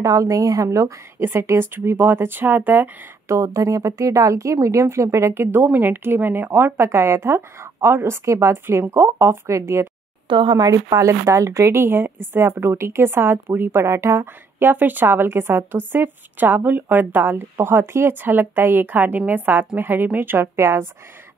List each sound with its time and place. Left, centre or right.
0.0 s speech: right
3.3 s speech: right
10.2 s speech: right
20.5 s speech: right